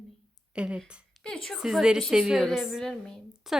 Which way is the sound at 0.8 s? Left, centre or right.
Centre.